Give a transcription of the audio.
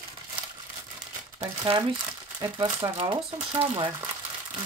Dann kram ich etwas da raus und schau mal.